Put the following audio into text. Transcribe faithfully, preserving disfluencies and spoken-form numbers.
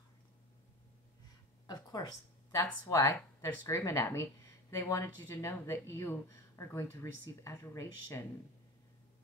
Of course, that's why they're screaming at me. They wanted you to know that you are going to receive adoration.